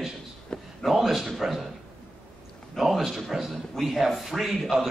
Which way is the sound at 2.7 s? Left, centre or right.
Centre.